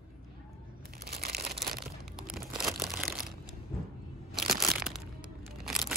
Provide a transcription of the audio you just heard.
(no speech)